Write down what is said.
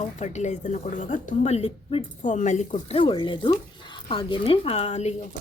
ಫರ್ಟಿಲೈಸರ್ನ ಕೊಡುವಾಗ ತುಂಬ ಲಿಕ್ವಿಡ್ ಫಾರ್ಮಲ್ಲಿ ಕೊಟ್ಟರೆ ಒಳ್ಳೆಯದು. ಹಾಗೆಯೇ ಅಲ್ಲಿ.